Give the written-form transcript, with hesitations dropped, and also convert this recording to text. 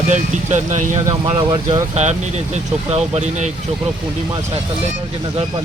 ટીચરના અહીંયા અમારા અવર જવર કાયમની રહે છે. છોકરાઓ ભરીને એક છોકરો કુંડીમાં સાયકલ લઈને કે નગરપાલિકા.